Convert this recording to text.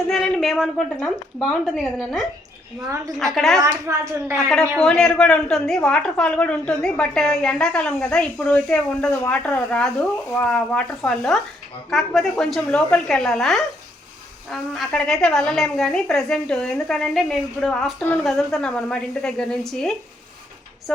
ఉందని మేము అనుకుంటున్నాం. బాగుంటుంది కదా నాన్న? బాగుంటుంది. అక్కడ వాటర్ ఫాల్స్ ఉంటాయి. అక్కడ కోనేరు కూడా ఉంటుంది, వాటర్ ఫాల్ కూడా ఉంటుంది. బట్ ఎండాకాలం కదా, ఇప్పుడు అయితే ఉండదు, వాటర్ రాదు వాటర్ ఫాల్లో. కాకపోతే కొంచెం లోపలికి వెళ్ళాలా, అక్కడికైతే వెళ్ళలేము కానీ ప్రజెంట్, ఎందుకనంటే మేము ఇప్పుడు ఆఫ్టర్నూన్ కదులుతున్నాం అనమాట ఇంటి దగ్గర నుంచి. సో.